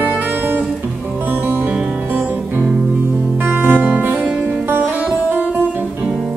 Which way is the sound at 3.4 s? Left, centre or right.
Right.